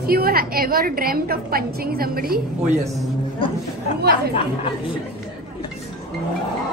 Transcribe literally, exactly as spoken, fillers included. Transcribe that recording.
You ever dreamt of punching somebody? Oh yes. Who was it?